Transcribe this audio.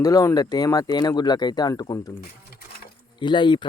అందులో ఉండే తేమ తేనె గుడ్లకైతే అంటుకుంటుంది. ఇలా ఈ.